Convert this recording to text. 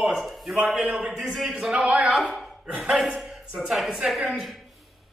You might be a little bit dizzy because I know I am, right? So take a second.